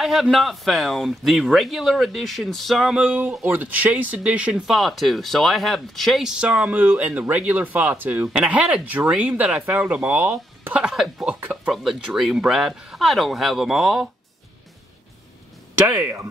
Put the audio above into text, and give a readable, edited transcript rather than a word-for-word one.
I have not found the regular edition Samu or the Chase edition Fatu. So I have the Chase Samu and the regular Fatu. And I had a dream that I found them all, but I woke up from the dream, Brad. I don't have them all. Damn.